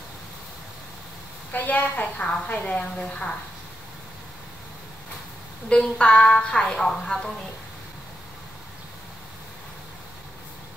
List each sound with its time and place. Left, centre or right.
1.5 s a woman's voice: left
5.7 s a woman's voice: left